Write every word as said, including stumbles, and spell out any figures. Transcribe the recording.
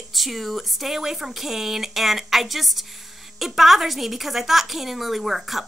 To stay away from Kane, and I just, it bothers me because I thought Kane and Lily were a couple.